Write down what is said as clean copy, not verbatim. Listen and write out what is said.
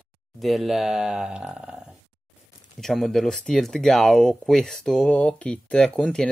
diciamo dello Stealth Gao, questo kit contiene.